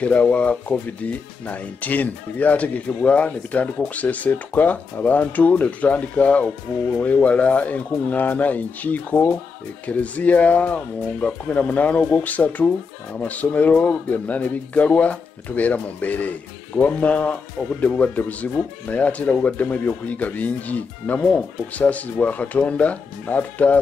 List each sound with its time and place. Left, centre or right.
0.0 s speech: left